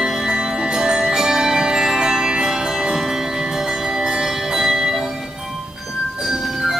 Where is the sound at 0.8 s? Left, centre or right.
Centre.